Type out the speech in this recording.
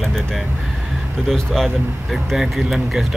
देते हैं। तो दोस्तों आज हम देखते हैं कि लन कैसे।